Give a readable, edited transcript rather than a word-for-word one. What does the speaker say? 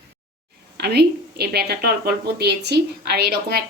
আমি এই ব্যাটারটা অল্প অল্প দিয়েছি। আর এরকম।